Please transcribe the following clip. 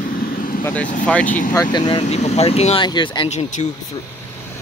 But there's a fire chief parked in Rental Depot parking lot. Here's engine 2, 3.